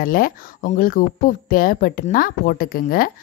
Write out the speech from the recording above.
உங்களுக்கு உப்பு தேவைப்பட்டுன்னா போட்டுக்குங்க.